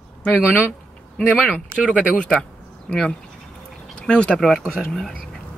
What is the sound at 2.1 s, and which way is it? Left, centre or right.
Speech, left.